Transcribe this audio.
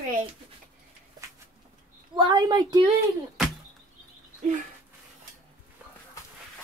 Why am I doing?